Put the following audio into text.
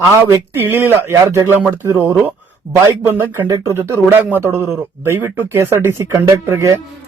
ಆ ವ್ಯಕ್ತಿ ಇಳಿಲಿಲ್ಲ. ಯಾರು ಜಗಳ ಮಾಡ್ತಿದ್ರು ಅವರು ಬೈಕ್ ಬಂದಾಗ ಕಂಡಕ್ಟರ್ ಜೊತೆ ರೂಡಾಗಿ ಮಾತಾಡಿದ್ರು ಅವರು. ದಯವಿಟ್ಟು KSRTC ಕಂಡಕ್ಟರ್ಗೆ.